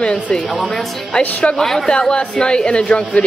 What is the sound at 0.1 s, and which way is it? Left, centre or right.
Speech, centre.